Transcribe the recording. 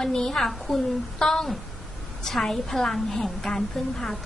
วันนี้ค่ะ คุณต้อง ใช้พลังแห่งการพึ่งพา